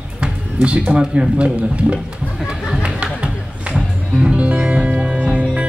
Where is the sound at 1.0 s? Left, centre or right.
Centre.